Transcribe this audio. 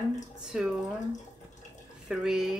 1, 2, 3.